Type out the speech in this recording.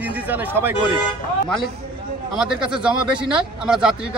CNG চালায় সবাই গরিব। মালিক আমাদের কাছে জমা বেশি নাই, আমরা যাত্রীর।